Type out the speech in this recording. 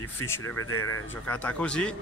Difficile vedere giocata così.